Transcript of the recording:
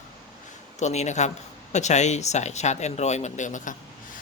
ตัวนี้นะครับ ก็ใช้สายชาร์จ Android เหมือนเดิมนะครับ